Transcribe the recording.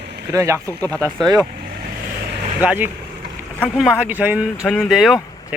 그런 약속도 받았어요. 아직 상품화 하기 전인데요.